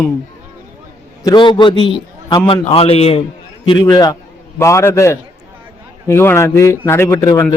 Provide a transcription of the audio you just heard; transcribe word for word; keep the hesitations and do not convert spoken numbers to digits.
திரௌபதி அம்மன் ஆலய திருவிழா பாரத நிகழ்வானது நடைபெற்று வந்தது.